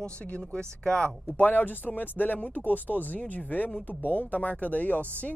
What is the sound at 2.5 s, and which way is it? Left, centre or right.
Speech, right.